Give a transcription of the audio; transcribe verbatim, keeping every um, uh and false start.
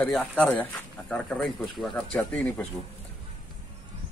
Dari akar ya, akar kering bosku, akar jati ini bosku.